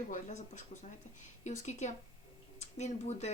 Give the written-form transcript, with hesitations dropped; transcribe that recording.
Його для запашку, знаєте. І оскільки він буде.